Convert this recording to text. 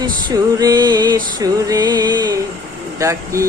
সুরে সুরে ডাকি।